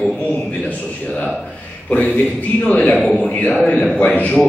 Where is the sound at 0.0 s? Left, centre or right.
Left.